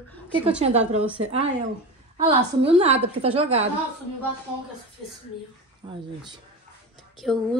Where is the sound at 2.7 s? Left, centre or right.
Centre.